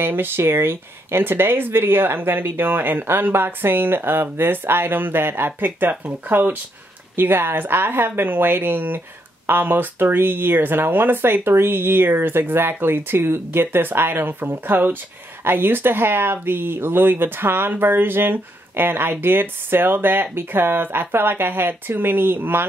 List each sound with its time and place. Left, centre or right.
0.0 s speech: right
7.2 s speech: right